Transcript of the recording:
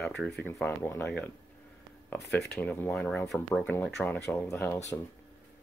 Adapter if you can find one. I got about 15 of them lying around from broken electronics all over the house, and